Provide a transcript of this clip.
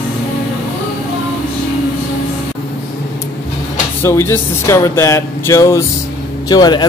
So we just discovered that Joe had